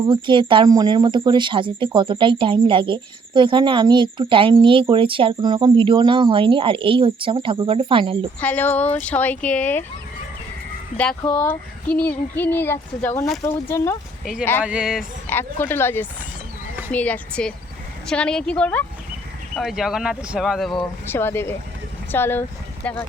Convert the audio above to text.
প্রভুকে তার মনের মতো করে সাজাতে কতটাই টাইম লাগে। তো এখানে আমি একটু টাইম নিয়েই করেছি, আর কোনো রকম ভিডিও নেওয়া হয়নি। আর এই হচ্ছে আমার ঠাকুর ঘরের final look. Hello সবাইকে, দেখো কি নিয়ে যাচ্ছে জগন্নাথ প্রভুর জন্য। এই যে লজেস, এক কোটো লজেস নিয়ে যাচ্ছে। সেখানে গিয়ে কি করবে? ওই জগন্নাথের সেবা দেবো। সেবা দেবে। চলো দেখা।